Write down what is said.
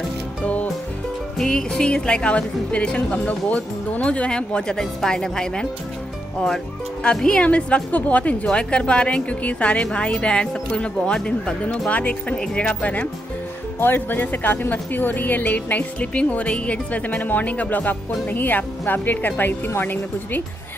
तो she is like our inspiration. हम लोग बहुत दोनों जो हैं बहुत ज़्यादा इंस्पायर्ड है भाई बहन। और अभी हम इस वक्त को बहुत इन्जॉय कर पा रहे हैं क्योंकि सारे भाई बहन सबको हम लोग बहुत दिनों बाद एक संग एक जगह पर हैं और इस वजह से काफ़ी मस्ती हो रही है, late night sleeping हो रही है, जिस वजह से मैंने मॉर्निंग का ब्लॉग आपको नहीं अपडेट कर पाई थी मॉर्निंग में कुछ भी।